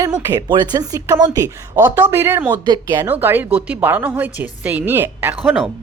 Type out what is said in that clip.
মুখে পড়েছেন শিক্ষামন্ত্রী। অত ভিড়ের মধ্যে কেন গাড়ির গতি বাড়ানো হয়েছে সেই নিয়ে এখনও।